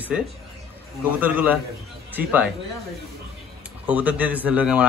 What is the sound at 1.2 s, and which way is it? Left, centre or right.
Speech, centre.